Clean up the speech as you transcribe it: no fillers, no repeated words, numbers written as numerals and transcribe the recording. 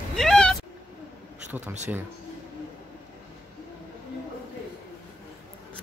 Нет! Что там, Сеня?